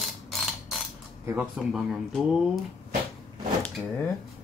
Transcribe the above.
대각선 방향도 이렇게.